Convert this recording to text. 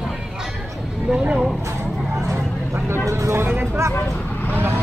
Lona, oh. Tanggal ko ng lona ng truck.